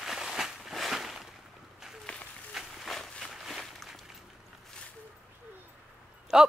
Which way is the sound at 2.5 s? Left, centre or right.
Centre.